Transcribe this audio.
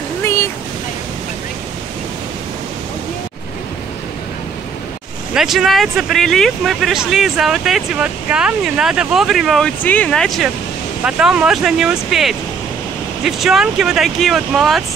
Начинается прилив, мы пришли за вот эти вот камни, надо вовремя уйти, иначе потом можно не успеть. Девчонки вот такие вот молодцы.